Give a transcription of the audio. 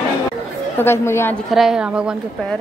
तो गाइस मुझे यहाँ दिख रहा है राम भगवान के पैर।